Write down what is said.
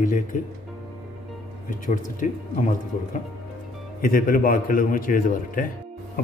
ഇതിലേക്ക് വെച്ച് കൊടുത്തിട്ട് അമർത്തി കൊടുക്കാം. ഇതേപോലെ ബാക്കിയുള്ളതും കൂടി ചെയ്ത് വരട്ടെ.